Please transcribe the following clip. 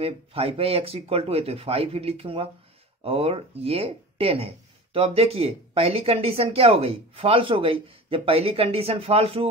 5 है, x equal to है तो 5 ही लिखूंगा और ये 10 है। तो अब देखिए पहली कंडीशन क्या हो गई, फॉल्स हो गई। जब पहली कंडीशन फॉल्स।